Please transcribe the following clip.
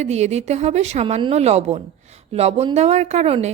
দিয়ে দিতে হবে সামান্য লবণ। লবণ দেওয়ার কারণে।